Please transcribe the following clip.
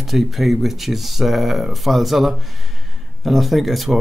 FTP, which is FileZilla, and I think it's what